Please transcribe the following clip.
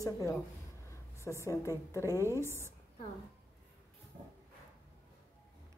Você vê, ó, 63. Tá.